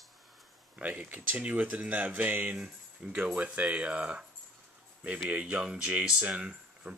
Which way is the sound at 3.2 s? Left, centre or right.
Right.